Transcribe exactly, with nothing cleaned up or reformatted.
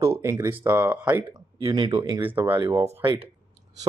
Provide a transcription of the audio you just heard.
To increase the height, you need to increase the value of height. So